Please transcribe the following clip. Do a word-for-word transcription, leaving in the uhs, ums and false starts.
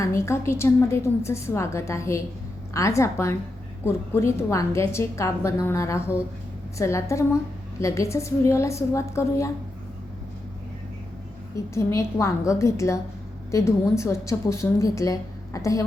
सानिका किचनमध्ये तुमचं स्वागत आहे. आज आपण कुरकुरीत वांग्याचे काप बनवणार आहोत. चला तर मग लगेचच व्हिडिओला सुरुवात करूया. इथे मी एक वांगं घेतलं, ते धुवून स्वच्छ पुसून घेतलं. आता हे.